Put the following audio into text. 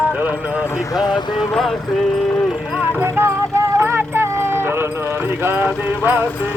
चरण निघा देवाचे, चरण निघा देवाचे.